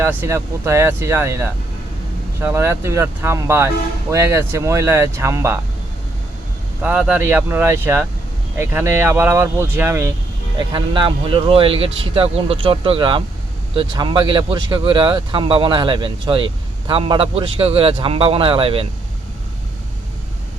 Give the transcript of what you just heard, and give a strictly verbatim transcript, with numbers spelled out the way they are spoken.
আছি না কোথায় আছি জানি না। শালার এত বিরাট থাম্বায় হয়ে গেছে ময়লায় ঝাম্বা। তাড়াতাড়ি আপনারা এসা এখানে, আবার আবার বলছি আমি, এখানের নাম হলো রয়্যাল গেট সীতাকুণ্ড চট্টগ্রাম। তো ঝাম্বা গিলা পরিষ্কার করে থাম্বা বানায় হেলাইবেন, সরি থাম্বাটা পরিষ্কার করে ঝাম্বা বানায় হেলাইবেন।